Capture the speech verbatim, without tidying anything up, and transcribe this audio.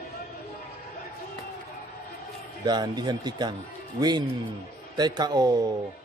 Dan dihentikan. Win T K O.